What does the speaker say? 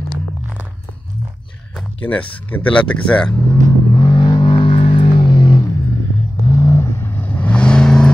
¿Quién es? ¿Quién te late que sea?